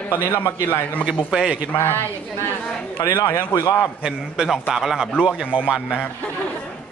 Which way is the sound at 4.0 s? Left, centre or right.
Centre.